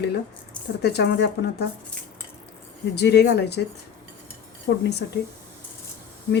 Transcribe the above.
तर त्याच्यामध्ये आपण आता हे जिरे घालायचे आहेत फोडणीसाठी.